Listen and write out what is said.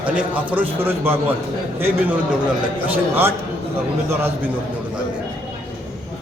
आणि अफरोज फिरोज बागवान हे बिनविरोध निवडून आले आहेत. असे 8 उमेदवार आज बिनविरोध निवडून आले आहेत.